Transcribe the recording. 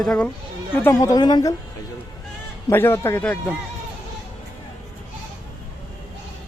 ছাগল এর দাম কত হইল আঙ্কেল? 22,000 টাকা এটা একদম।